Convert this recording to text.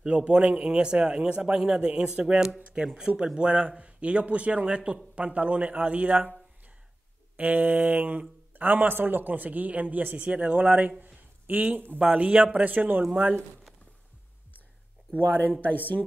Lo ponen en esa página de Instagram, que es súper buena. Y ellos pusieron estos pantalones Adidas. En Amazon los conseguí en $17 y valía precio normal $45.